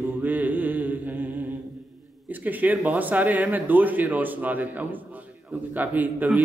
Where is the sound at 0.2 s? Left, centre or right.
Right.